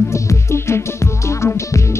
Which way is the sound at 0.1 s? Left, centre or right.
Left.